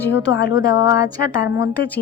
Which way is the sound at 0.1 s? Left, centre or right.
Left.